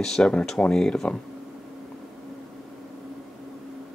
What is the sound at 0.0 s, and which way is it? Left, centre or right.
Speech, centre.